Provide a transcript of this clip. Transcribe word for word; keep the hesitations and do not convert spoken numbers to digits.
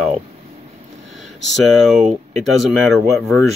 So it doesn't matter what version.